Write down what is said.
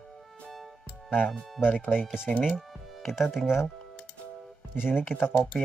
Nah, balik lagi ke sini, kita tinggal di sini kita copy.